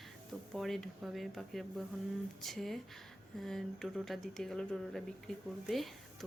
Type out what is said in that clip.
তো পরে ঢুকাবে। পাখির আব্বু এখন হচ্ছে টোটোটা দিতে গেল, টোটোটা বিক্রি করবে। তো।